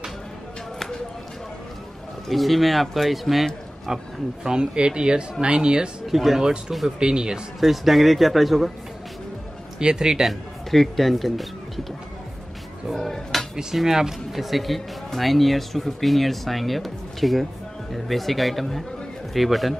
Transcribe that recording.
इसी में आपका इसमें आप from 8 years 9 years onwards to 15 years. तो इस डंगरे क्या प्राइस होगा? ये 310। 310 के अंदर, ठीक है। तो इसी में आप जैसे कि 9 years to 15 years आएंगे। ठीक है। ये बेसिक आइटम है, 3 बटन।